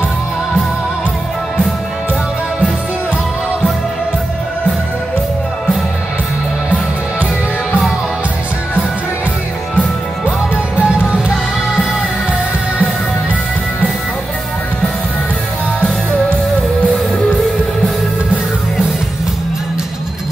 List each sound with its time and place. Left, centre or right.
10.5 s music: centre